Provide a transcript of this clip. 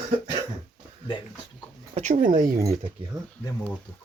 Де він стукав? А чого ви наївні такі, га? Де молоток?